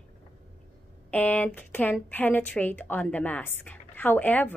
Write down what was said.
and can penetrate on the mask. However,